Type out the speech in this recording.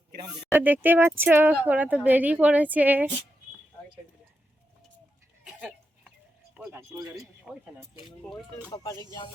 তো দেখতেই পাচ্ছ ওরা তো বেরিয়ে পড়েছে।